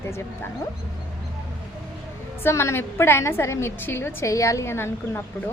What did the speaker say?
చెప్తాను. సో మనం ఎప్పుడైనా సరే మిర్చీలు చేయాలి అని అనుకున్నప్పుడు.